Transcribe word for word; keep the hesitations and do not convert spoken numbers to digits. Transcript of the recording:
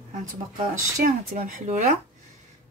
هانتوما شتي هانتوما محلولة.